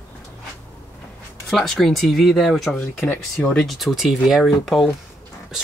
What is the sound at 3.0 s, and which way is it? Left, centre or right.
Speech, left.